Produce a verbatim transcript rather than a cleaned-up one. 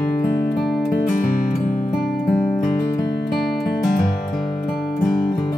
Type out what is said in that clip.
(no speech)